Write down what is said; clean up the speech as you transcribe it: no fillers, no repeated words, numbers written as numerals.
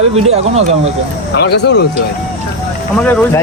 Video এখনো আছে আমার কাছে। আমার কাছেও রয়েছে ভাই। আমাকে রোজ।